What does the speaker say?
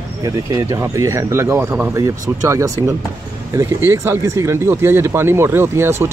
ये देखिए जहाँ पे ये हैंडल लगा हुआ था वहाँ पे ये स्विच आ गया सिंगल। ये देखिए 1 साल की इसकी गारंटी होती है। ये जापानी मोटरें होती हैं, स्विच।